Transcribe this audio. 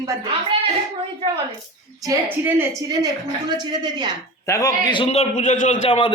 আমরা না, এটা পুরোহিতরা বলে। ছিঁড়ে নে, ছিঁড়ে নে, ফুলগুলো ছিঁড়ে দে দিয়া। দেখো কি সুন্দর পুজো চলছে আমাদের।